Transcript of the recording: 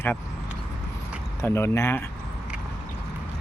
ครับ ถนนนะฮะ